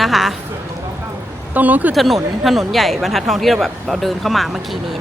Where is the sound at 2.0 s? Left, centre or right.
Centre.